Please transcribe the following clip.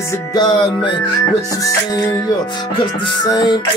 Is a God, man. What you saying, yo? Cause the same.